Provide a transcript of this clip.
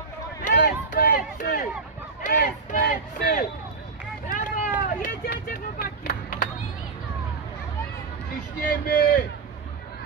SP3! SP3! Brawo! Jedziecie, chłopaki! Ciśniemy!